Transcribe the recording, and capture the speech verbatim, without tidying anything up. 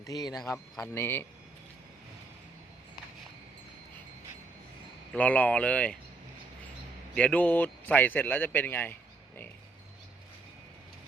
ที่นะครับ คันนี้ รอๆเลย เดี๋ยวดูใส่เสร็จแล้วจะเป็นไง นี่